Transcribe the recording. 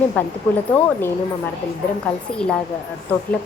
బంతిపూలతో నేను మా మరదలు ఇద్దరం కలిసి ఇలాగ తొట్ల.